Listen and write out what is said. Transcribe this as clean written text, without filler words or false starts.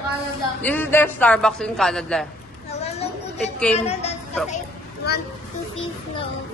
This is their Starbucks in Canada. I want to go to Canada because I want to see snow.